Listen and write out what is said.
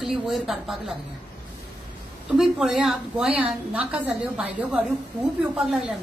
वयर काडपाक लागल्या. तुमी पळयात, गोंयांत नाका जाल्ल्यो भायल्यो गाडयो खूब येवपाक लागल्या.